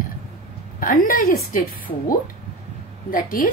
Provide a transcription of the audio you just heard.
Undigested food, that is